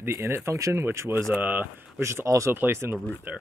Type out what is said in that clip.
The init function, which is also placed in the root there.